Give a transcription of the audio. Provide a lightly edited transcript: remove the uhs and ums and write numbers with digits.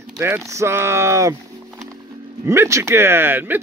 That's Michigan.